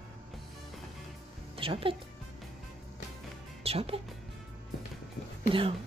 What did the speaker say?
Drop it. Drop it. No.